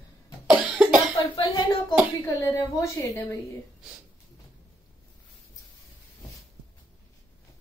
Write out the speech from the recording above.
ना पर्पल है ना कॉफी कलर है, वो शेड है भाई ये।